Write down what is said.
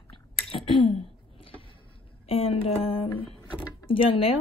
And Young Nail.